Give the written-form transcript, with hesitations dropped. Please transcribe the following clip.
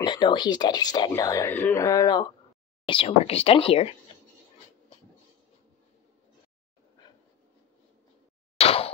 No, he's dead, he's dead. No, no, no, no, no. So work is done here.